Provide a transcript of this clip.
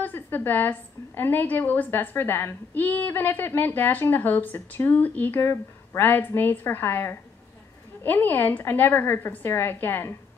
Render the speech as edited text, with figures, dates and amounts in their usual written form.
It's the best, and they did what was best for them, even if it meant dashing the hopes of two eager bridesmaids for hire. In the end, I never heard from Sarah again.